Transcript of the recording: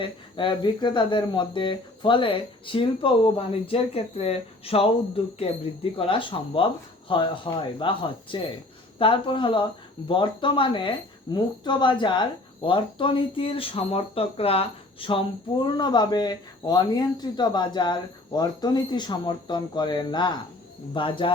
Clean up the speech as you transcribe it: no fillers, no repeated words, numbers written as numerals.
বিক্রেতাদের মধ্যে। ফলে শিল্প ও বাণিজ্যের ক্ষেত্রে স্ব উদ্যোগকে বৃদ্ধি করা সম্ভব হয় বা হচ্ছে। তারপর হলো, বর্তমানে মুক্তবাজার অর্থনীতির সমর্থকরা সম্পূর্ণভাবে অনিয়ন্ত্রিত বাজার অর্থনীতি সমর্থন করে না। বাজার।